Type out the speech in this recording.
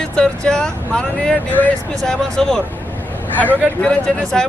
चर्चा माननीय DYSP साहेबांसमोर advocate किरण चेन्ने साहेब.